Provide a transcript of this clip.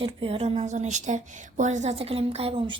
Çırpıyor. Ondan sonra işte bu arada zaten kalemim kaybolmuş.